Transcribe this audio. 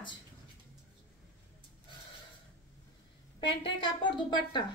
প্যান্টের কাপড়, দুপাট্টা।